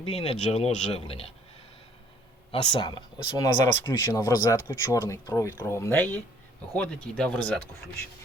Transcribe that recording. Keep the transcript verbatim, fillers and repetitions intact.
Джерело живлення. А саме, ось вона зараз включена в розетку, чорний провід кругом неї, виходить і йде в розетку включена.